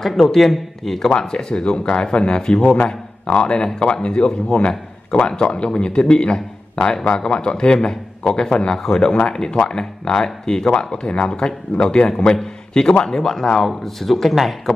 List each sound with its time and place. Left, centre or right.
0.0 s speech: centre
1.1 s a man's voice: left; by 14.5 s centre